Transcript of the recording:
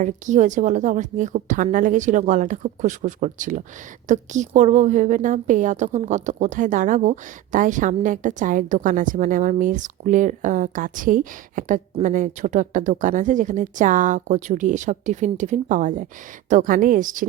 আর কি হয়েছে বলো তো, আমার সেদিনকে খুব ঠান্ডা লেগেছিলো, গলাটা খুব খুসখুস করছিল। তো কি করব ভেবে না পেয়ে অতক্ষণ কত কোথায় দাঁড়াবো, তাই সামনে একটা চায়ের দোকান আছে, মানে আমার মেয়ের স্কুলের কাছেই একটা মানে ছোট একটা দোকান আছে যেখানে চা কচুরি এসব টিফিন টিফিন পাওয়া যায়। তো ওখানে এসেছিলাম।